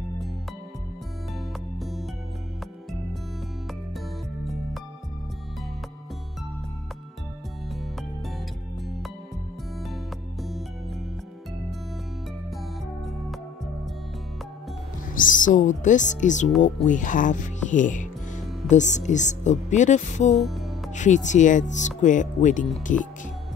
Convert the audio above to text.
So this is what we have here. This is a beautiful three-tiered square wedding cake.